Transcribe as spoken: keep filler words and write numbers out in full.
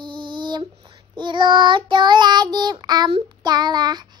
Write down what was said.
Sirotol ladzina an'amta.